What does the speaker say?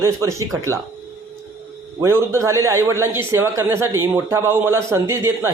हृदयस्पर्शी खटला. वयोवृद्ध झालेल्या आईवडिलांची सेवा करण्यासाठी मोठा भाऊ मला संधीच देत नाही.